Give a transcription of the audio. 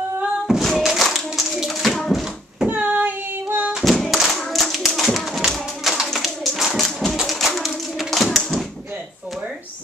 Kaiwa. Good. Fours.